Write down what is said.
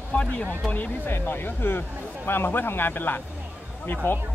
ข้อดีของตัวนี้พิเศษหน่อยก็คือมันเอามาเพื่อทำงานเป็นหลัก มีครบ